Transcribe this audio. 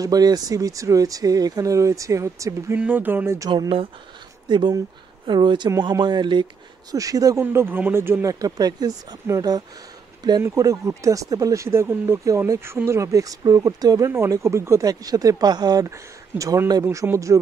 Banshbaria sea beach রয়েছে, এখানে রয়েছে হচ্ছে বিভিন্ন ধরনের ঝর্ণা এবং রয়েছে মহামায়া লেক। সো সীতাকুণ্ড ভ্রমণের জন্য একটা প্যাকেজ আপনারা প্ল্যান করে ঘুরতে আসতে পারলে সীতাকুণ্ডকে অনেক সুন্দরভাবে এক্সপ্লোর করতে পারবেন। অনেক অভিজ্ঞতা একই সাথে পাহাড়, ঝর্ণা এবং সমুদ্র।